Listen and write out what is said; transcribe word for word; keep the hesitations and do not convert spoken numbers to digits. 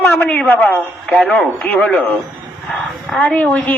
মামনির বাবা। কেন, কি হলো? আরে ওই যে।